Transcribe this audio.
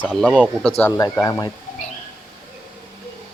चालला भाऊ, कुठं चाललाय काय माहीत.